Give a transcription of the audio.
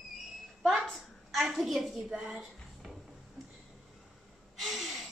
But I forgive you, Bird.